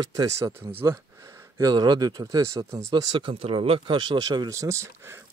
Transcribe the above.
Tesisatınızda ya da radyatör tesisatınızda sıkıntılarla karşılaşabilirsiniz.